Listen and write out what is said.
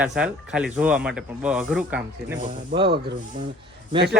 સાલ ખાલી જોવા માટે પણ બહુ અઘરું કામ છે ને બાપા? બહુ અઘરું, પણ મેં.